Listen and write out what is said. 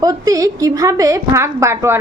সম্পত্তি কিভাবে ভাগ বাটোয়ারা।